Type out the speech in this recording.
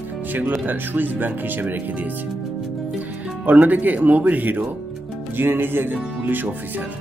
সেগুলো তার Swiss bank হিসেবে রেখে দিয়েছে। অন্যদিকে মুভির হিরো, যিনি নিজে একজন পুলিশ অফিসার।